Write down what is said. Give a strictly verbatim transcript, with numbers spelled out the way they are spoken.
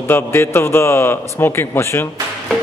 The update of the smoking machine.